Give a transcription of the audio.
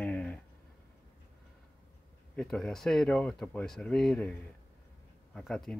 Esto es de acero, esto puede servir. Acá tiene.